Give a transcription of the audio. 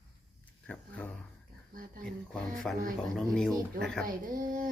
ครับก็ เป็นความฝันของน้องนิวนะครับ จดไว้เด้อ